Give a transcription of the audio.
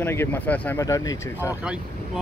Going to give my first name, I don't need to. So. Okay.